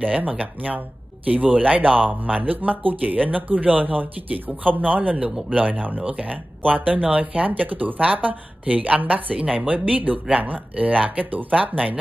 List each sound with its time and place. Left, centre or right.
0.0 s speech: right
6.0 s speech: right